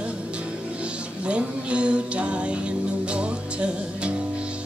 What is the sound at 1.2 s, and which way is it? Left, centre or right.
Music, right.